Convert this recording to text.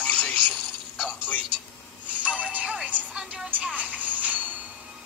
Complete. Our turret is under attack.